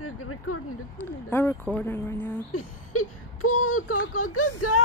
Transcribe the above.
Recording, recording. I'm recording right now. Pull, Coco, good girl.